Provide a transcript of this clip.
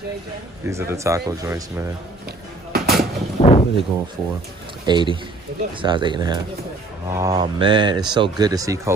These are the taco joints, man. What are they going for? 80. Size 8.5. Oh man, it's so good to see Coach.